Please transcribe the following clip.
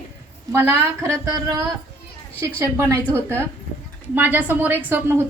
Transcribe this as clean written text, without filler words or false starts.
मला खरं तर शिक्षक बनायचं होतं. माझ्यासमोर एक स्वप्न होतं.